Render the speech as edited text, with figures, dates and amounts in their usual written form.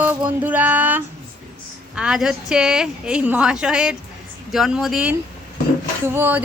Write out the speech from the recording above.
বন্ধুরা, আজ হচ্ছে এই মহাশয়ের জন্মদিন। শুভ।